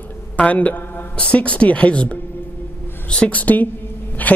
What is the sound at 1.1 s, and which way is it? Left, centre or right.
Speech, left.